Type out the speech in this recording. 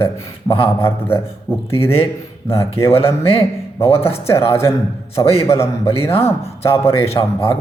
ಮಹಾಭಾರತದ ಉಕ್ತಿ ಇದೆ. ನ ಕೇವಲಮ್ಮೇ ಭವತಶ್ಚ ರಾಜನ್ ಸವೈ ಬಲಂ ಬಲಿನಾಂ ಚಾಪರೇಷಾಂ.